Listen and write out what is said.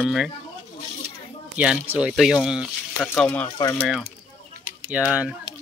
Yan, so ito yung kakao mga farmer. Oh. Yan.